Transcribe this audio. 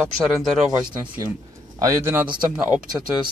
Przerenderować ten film. A jedyna dostępna opcja to jest